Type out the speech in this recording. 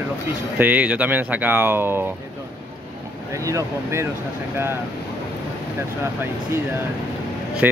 Los pisos. Sí, yo también he sacado. De todo. Venir los bomberos a sacar personas fallecidas. Sí.